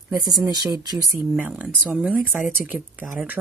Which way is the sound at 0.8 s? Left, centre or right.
Right.